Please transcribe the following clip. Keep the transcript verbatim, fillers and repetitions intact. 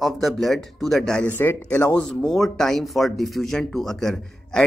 Of the blood to the dialysate allows more time for diffusion to occur.